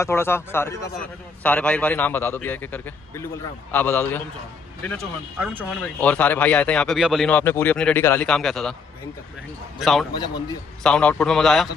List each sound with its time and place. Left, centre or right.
0.0 s a man's voice: centre
4.8 s speech: centre
9.8 s speech: centre
10.1 s a man's voice: centre
10.8 s speech: centre